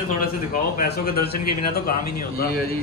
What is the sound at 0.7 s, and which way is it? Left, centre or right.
A man's voice, left.